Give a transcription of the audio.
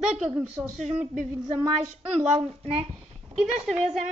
Daqui é o pessoal, sejam muito bem-vindos a mais um vlog, né? E desta vez é